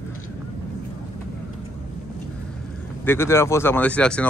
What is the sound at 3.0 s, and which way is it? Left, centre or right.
Speech, centre.